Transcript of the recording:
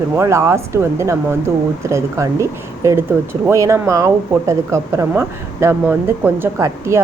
Last வந்து நம்ம வந்து ஊற்றுறதுக்காண்டி எடுத்து வச்சுருவோம். ஏன்னா மாவு போட்டதுக்கப்புறமா நம்ம வந்து கொஞ்சம் கட்டியாக.